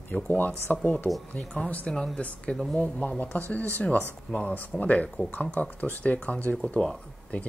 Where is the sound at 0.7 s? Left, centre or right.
Left.